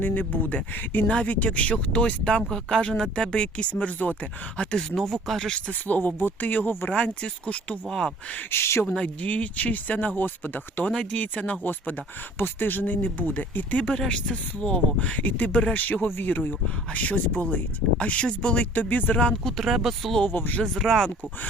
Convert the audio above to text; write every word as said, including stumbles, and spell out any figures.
Не буде. І навіть якщо хтось там каже на тебе якісь мерзоти, а ти знову кажеш це слово, бо ти його вранці скуштував, що надіючися на Господа, хто надіється на Господа, постижений не буде. І ти береш це слово, і ти береш його вірою, а щось болить, а щось болить, тобі зранку треба слово, вже зранку.